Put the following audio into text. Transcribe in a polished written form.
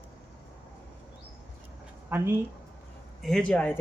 आणि हे जे आहे.